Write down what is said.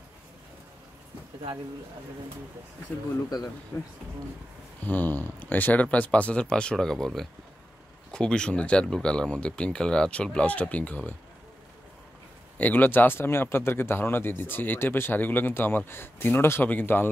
এটা আগের। Blue colour. এই শাড়িটার প্রাইস 5500 টাকা পড়বে। খুবই সুন্দর jet blue colour মধ্যে পিঙ্ক কালার আঁচল, ব্লাউজটা পিঙ্ক হবে। এগুলো জাস্ট আমি আপনাদেরকে ধারণা দিয়ে দিচ্ছি। এই টাইপের শাড়িগুলো কিন্তু আমার তিনোটা সবই কিন্তু।